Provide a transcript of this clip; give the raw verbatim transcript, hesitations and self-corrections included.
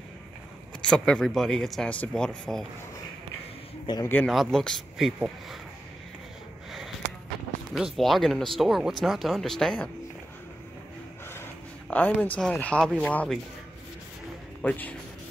What's up, everybody? It's Acid Waterfall. And I'm getting odd looks, people. I'm just vlogging in the store. What's not to understand? I'm inside Hobby Lobby, which